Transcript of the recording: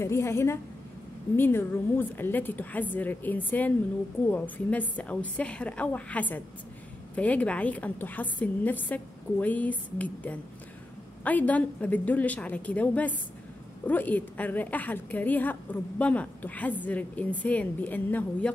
الكريهة هنا من الرموز التي تحذر الإنسان من وقوعه في مس أو سحر أو حسد، فيجب عليك أن تحصن نفسك كويس جدا. أيضا ما بتدلش على كده وبس، رؤية الرائحة الكريهة ربما تحذر الإنسان بأنه.